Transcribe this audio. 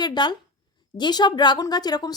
ডাল। যেসব ড্রাগন গাছ এরকম।